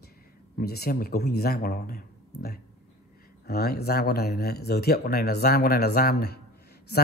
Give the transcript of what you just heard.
Mình sẽ xem cái cấu hình RAM của nó này. Đây. Đấy, RAM con này, này, giới thiệu con này là RAM, con này là RAM này.